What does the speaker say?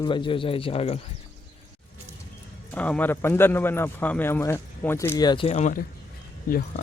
બાજુ જાય છે આગળ. આ અમારે 15 નંબરના ફાર્મે અમે પહોંચી ગયા છીએ અમારે જો.